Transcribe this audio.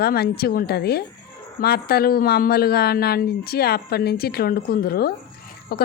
మంచిగా ఉంటుంది. మా అత్తలు మా అమ్మలు నుంచి అప్పటి నుంచి ఇట్లా వండుకుందురు. ఒక.